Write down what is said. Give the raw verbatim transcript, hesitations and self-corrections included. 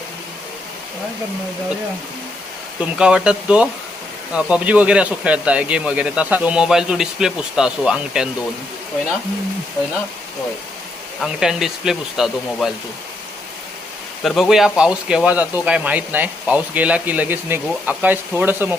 काय करणार, जाऊया. तुमका वाटत तो पबजी वगैरे असो खेळताय, गेम वगैरे, तसा तो मोबाईलचो डिस्प्ले पुसता असो अंगठ्यान दोन, होय ना? होय ना? होय, अंगठ्यान डिस्प्ले पुसता तो मोबाईलचो. तर बघूया पाऊस केव्हा जातो काय माहीत नाही. पाऊस गेला की लगेच निघू. आकाश थोडंसं.